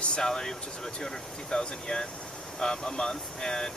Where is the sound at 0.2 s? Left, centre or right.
Centre.